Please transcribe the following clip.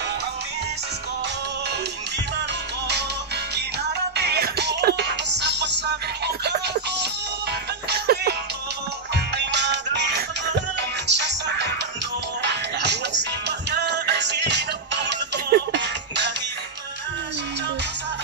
Ang misis ko, hindi maluto, kinarati ako, pasak-pasak ang mukha ko. Ang gawin ko ay magaling pa siya sa taekwondo. Lahat ng sipa niya ay sinapul ko. Nagiging pala siya sa.